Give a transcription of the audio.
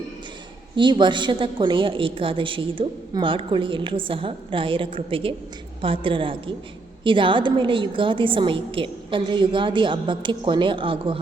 ಈ ವರ್ಷದ ಕೊನೆಯ ಏಕಾದಶಿ ಇದು. ಮಾಡ್ಕೊಳ್ಳಿ ಎಲ್ಲರೂ ಸಹ, ರಾಯರ ಕೃಪೆಗೆ ಪಾತ್ರರಾಗಿ. ಇದಾದ ಮೇಲೆ ಯುಗಾದಿ ಸಮಯಕ್ಕೆ, ಅಂದರೆ ಯುಗಾದಿ ಹಬ್ಬಕ್ಕೆ ಕೊನೆ ಆಗೋ.